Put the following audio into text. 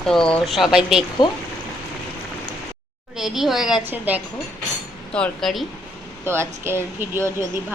তো সবাই দেখো, রেডি হয়ে গেছে দেখো তরকারি। তো আজকের ভিডিও যদি